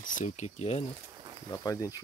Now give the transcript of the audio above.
Não sei o que que é, né? Não dá pra identificar.